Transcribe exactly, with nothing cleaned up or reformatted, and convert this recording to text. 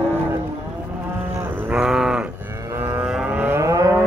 (no speech)